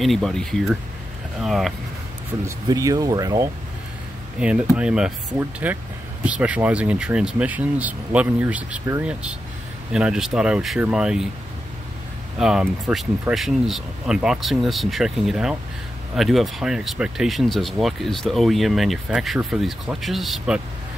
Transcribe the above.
Anybody here for this video or at all. And I am a Ford tech specializing in transmissions, 11 years experience, and I just thought I would share my first impressions unboxing this and checking it out. I do have high expectations as Luck is the OEM manufacturer for these clutches, but